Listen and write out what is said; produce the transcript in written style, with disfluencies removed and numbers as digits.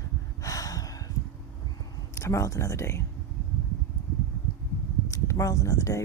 Tomorrow's another day. Tomorrow's another day.